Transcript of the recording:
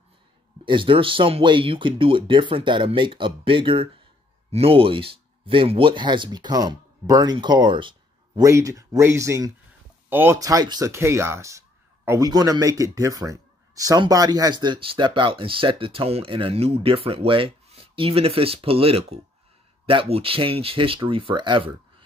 Is there some way you can do it different that'll make a bigger noise than what has become? Burning cars, raising all types of chaos. Are we going to make it different? Somebody has to step out and set the tone in a new, different way, even if it's political. That will change history forever.